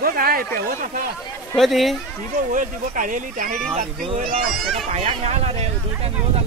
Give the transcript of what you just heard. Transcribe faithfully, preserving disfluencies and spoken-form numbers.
काय पेवत आसा. खंय ती? ती वयर ती काळेली त्या सायडीन जाता वयर ताका पांयाक ह्या आला रे उदोळच्यान यो.